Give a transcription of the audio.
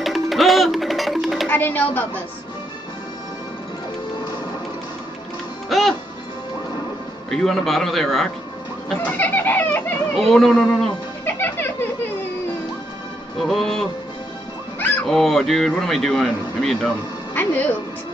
Ah! I didn't know about this. Ah! Are you on the bottom of that rock? Oh, no, no, no, no. Oh. Oh, dude, what am I doing? I'm being dumb. I moved.